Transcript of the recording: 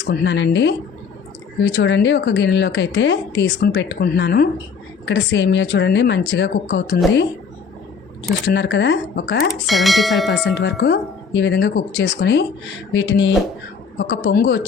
తీసుకుంటున్నానండి. ఇవి చూడండి, ఒక గిన్నెలోకి అయితే తీసుకుని పెట్టుకుంటున్నాను. ఇక్కడ సేమియా చూడండి మంచిగా కుక్ అవుతుంది. చూస్తున్నారు కదా, ఒక 75% వరకు ఈ విధంగా కుక్ చేసుకుని వీటిని ఒక పొంగు.